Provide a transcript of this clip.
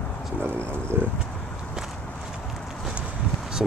There's another one over there. Some